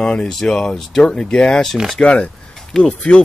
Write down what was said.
On is dirt and gas, and it's got a little fuel